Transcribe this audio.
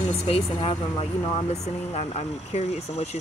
The space and have them like, I'm listening, I'm curious in what you're